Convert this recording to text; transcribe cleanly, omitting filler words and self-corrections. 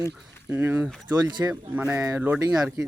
চলছে, মানে লোডিং আর কি।